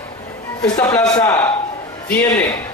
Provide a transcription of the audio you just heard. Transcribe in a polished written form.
Esta plaza tiene